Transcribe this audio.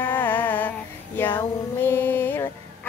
Yaumil.